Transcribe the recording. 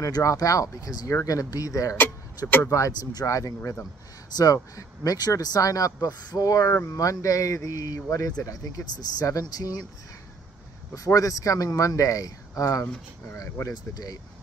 To drop out because you're going to be there to provide some driving rhythm. So make sure to sign up before Monday, the, what is it? I think it's the 17th. Before this coming Monday. All right, what is the date?